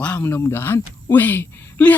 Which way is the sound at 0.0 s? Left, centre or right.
Centre.